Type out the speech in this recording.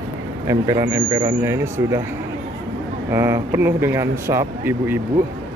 Emperan-emperannya ini sudah penuh dengan sap ibu-ibu.